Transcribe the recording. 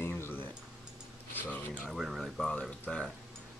Games with it. So, you know, I wouldn't really bother with that.